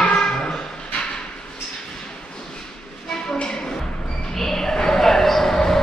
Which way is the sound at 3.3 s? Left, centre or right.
Left.